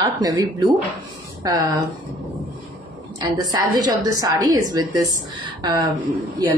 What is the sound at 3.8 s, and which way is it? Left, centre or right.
A woman's voice, centre.